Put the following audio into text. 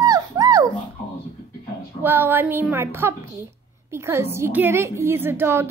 Not cause a catastrophic Well, I mean my puppy, because you get it, he's a dog.